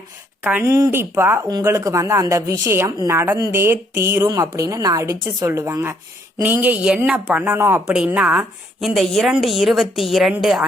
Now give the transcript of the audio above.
கண்டிப்பா உங்களுக்கு வந்து அந்த விஷயம் நடந்தே தீரும் அப்படின்னு நான் அடிச்சு சொல்லுவேங்க. நீங்க என்ன பண்ணணும் அப்படின்னா, இந்த 2/22.